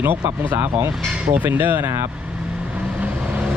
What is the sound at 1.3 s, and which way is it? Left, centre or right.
Speech, right.